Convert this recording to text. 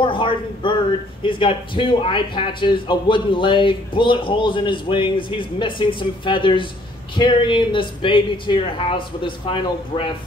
War-hardened bird. He's got two eye patches, a wooden leg, bullet holes in his wings. He's missing some feathers, carrying this baby to your house with his final breath.